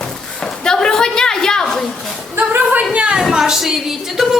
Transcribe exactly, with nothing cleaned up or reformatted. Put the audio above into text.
Доброго дня, яблунько! Доброго дня, Маша і Вітя.